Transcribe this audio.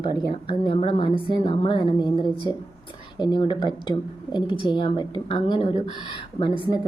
പഠിക്കണം. അത് നമ്മുടെ മനസ്സിനെ നമ്മൾ തന്നെ നിയന്ത്രിച്ച് എന്നെക്കൊണ്ട് പറ്റും, എനിക്ക് ചെയ്യാൻ പറ്റും, അങ്ങനെ ഒരു മനസ്സിനെ.